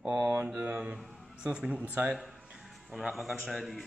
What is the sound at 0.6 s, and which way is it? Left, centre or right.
Speech, right.